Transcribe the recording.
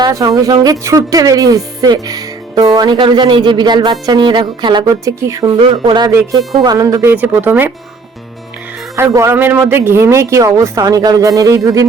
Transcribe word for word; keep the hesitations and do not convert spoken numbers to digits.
সঙ্গে সঙ্গে ছুটতে বেরিয়ে এসছে। তো অনিকা রুজান এই যে বিড়াল বাচ্চা নিয়ে দেখো খেলা করছে, কি সুন্দর, ওরা দেখে খুব আনন্দ পেয়েছে প্রথমে। আর গরমের মধ্যে ঘেমে কি অবস্থা অনিকা রুজানের এই দুদিন।